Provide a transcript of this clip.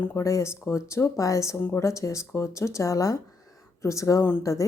కూడా వేసుకోవచ్చు, పాయసం కూడా చేసుకోవచ్చు. చాలా రుచిగా ఉంటుంది.